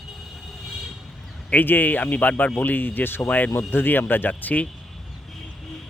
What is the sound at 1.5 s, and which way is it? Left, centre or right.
Speech, left.